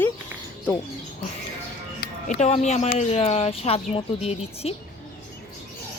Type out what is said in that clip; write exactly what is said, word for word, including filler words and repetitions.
তো এটাও আমি আমার স্বাদ মতো দিয়ে দিচ্ছি।